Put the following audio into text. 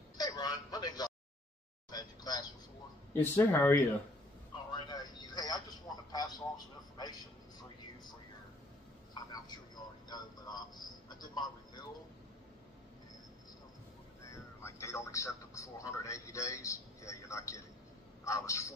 Hey, Ryan. My name's I've had your class before. Yes, sir. How are you? All right, how are you? Hey, I just want to pass along some information for you for your, I mean, I'm sure you already know, but I did my renewal, and the stuff over there, like they don't accept it before 180 days. Yeah, you're not kidding. I was